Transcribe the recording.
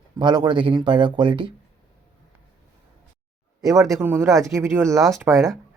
ভালো করে দেখে নিন পায়রার কোয়ালিটি। এবার দেখুন বন্ধুরা, আজকে ভিডিওর লাস্ট পায়রা।